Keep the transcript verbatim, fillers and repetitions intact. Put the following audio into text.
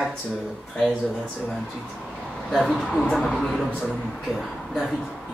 Acte treize verset vingt-huit. David oyo Nzambe abengaki l'homme selon mon cœur. David.